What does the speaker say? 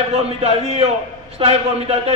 72, στα 74.